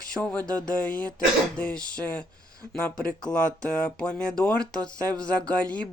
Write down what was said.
Якщо ви додаєте туди ще, наприклад, помідор, то це взагалі.